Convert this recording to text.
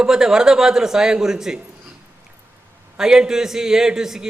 కాకపోతే వరద బాధితుల సాయం గురించి ఐఎన్టీయూసీ, ఏఐటీయూసీకి.